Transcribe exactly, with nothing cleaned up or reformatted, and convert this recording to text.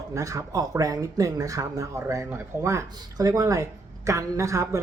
นะครับ ออกแรงนิดนึงนะครับนะออกแรงหน่อยเพราะว่าเขาเรียกว่าอะไรกันนะครับ